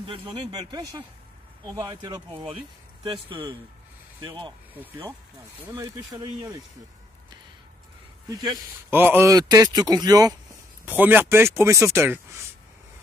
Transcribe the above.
Une belle journée, une belle pêche. On va arrêter là pour aujourd'hui. Test terror concluant. On peut même aller pêcher à la ligne avec si tu veux. Nickel. Oh, test concluant. Première pêche, premier sauvetage.